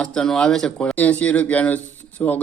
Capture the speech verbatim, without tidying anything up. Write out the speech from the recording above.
મસ્તનું આવે છે. એંસી રૂપિયાનું સો.